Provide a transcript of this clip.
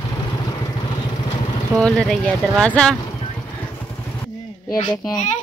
खोल रही है दरवाज़ा। ये देखें।